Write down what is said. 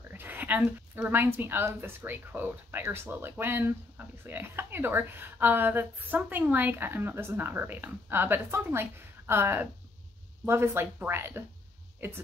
And it reminds me of this great quote by Ursula Le Guin, obviously I adore, that's something like, this is not verbatim, but it's something like, love is like bread. It's